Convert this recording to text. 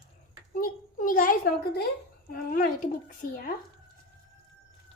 ഇനി ഗൈസ്, നമുക്കിത് നന്നായിട്ട് മിക്സ് ചെയ്യാം.